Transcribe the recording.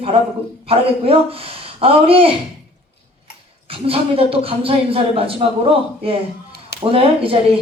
바라겠고요. 아, 우리 감사합니다. 또 감사 인사를 마지막으로 예, 오늘 이 자리.